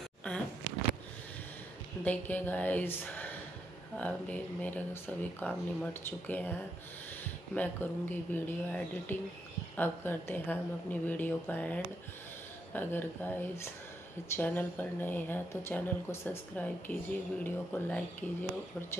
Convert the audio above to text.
देखिए गाइस, अभी मेरे सभी काम निमट चुके हैं। मैं करूँगी वीडियो एडिटिंग। अब करते हैं हम अपनी वीडियो का एंड। अगर गाइस चैनल पर नए हैं तो चैनल को सब्सक्राइब कीजिए, वीडियो को लाइक कीजिए और।